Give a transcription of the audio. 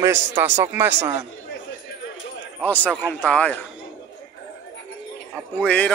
Tá só começando. Olha o céu como tá, olha. A poeira.